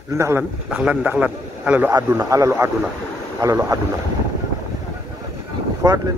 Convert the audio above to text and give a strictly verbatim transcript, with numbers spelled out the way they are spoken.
Ndax lan? Ndax lan? Ndax lan? Alalu àdduna, alalu àdduna, alalu àdduna. Xoolaat leen.